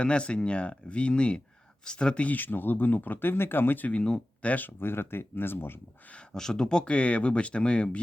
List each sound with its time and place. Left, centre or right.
0.0 s speech: left
2.2 s speech: left
4.4 s speech: left
4.8 s speech: left
6.3 s speech: centre